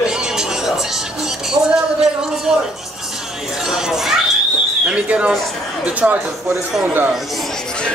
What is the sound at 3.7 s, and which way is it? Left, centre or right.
Speech, centre.